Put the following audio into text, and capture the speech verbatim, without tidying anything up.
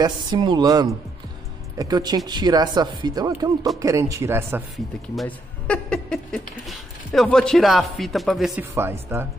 Simulando. É que eu tinha que tirar essa fita. Mas é que eu não tô querendo tirar essa fita aqui, mas eu vou tirar a fita pra ver se faz, tá?